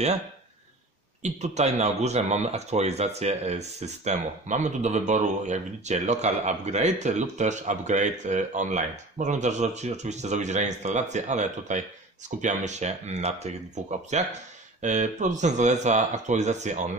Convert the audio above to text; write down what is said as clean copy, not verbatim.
I tutaj na górze mamy aktualizację systemu. Mamy tu do wyboru, jak widzicie, Local Upgrade lub też Upgrade Online. Możemy też oczywiście zrobić reinstalację, ale tutaj skupiamy się na tych dwóch opcjach. Producent zaleca aktualizację online.